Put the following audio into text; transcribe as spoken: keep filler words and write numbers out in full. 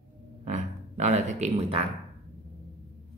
À, đó là thế kỷ mười tám.